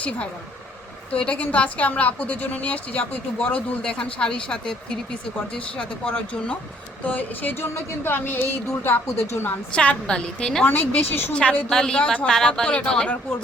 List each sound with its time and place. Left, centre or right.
1.2 s a woman's voice: centre; by 9.5 s left
9.7 s a woman's voice: centre
10.7 s a woman's voice: left
11.3 s a woman's voice: centre